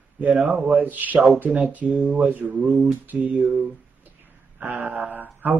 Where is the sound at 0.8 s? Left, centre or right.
Right.